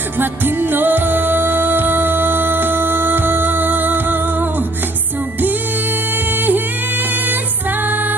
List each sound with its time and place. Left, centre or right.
0.2 s music: right